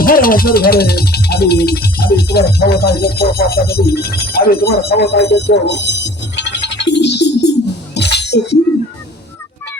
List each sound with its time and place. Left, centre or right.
0.0 s speech: left
7.9 s music: left